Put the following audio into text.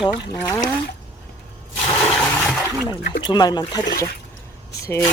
하나, 한 말만, 두 말만 타주죠. 세.